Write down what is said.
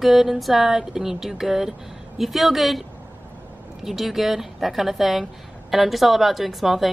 Good inside, then you do good. You feel good, you do good, that kind of thing. And I'm just all about doing small things.